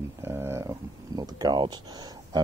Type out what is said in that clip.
or the guards.